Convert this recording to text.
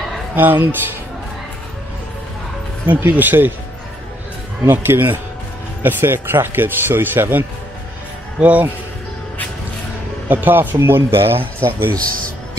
And when people say I'm not giving a fair crack at Soi 7, well, apart from one bar that was